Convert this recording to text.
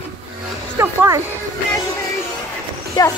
Still fun. Yes.